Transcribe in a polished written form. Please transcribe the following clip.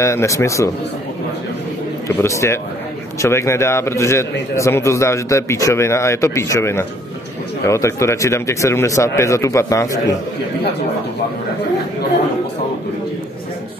Nesmysl. To prostě člověk nedá, protože se mu to zdá, že to je píčovina a je to píčovina. Jo, tak to radši dám těch 75 za tu 15.